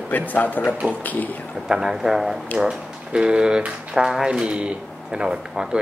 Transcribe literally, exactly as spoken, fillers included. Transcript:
เป็นสาธารณโภคี ตอนนั้นก็ คือถ้าให้มีโฉนดของตัว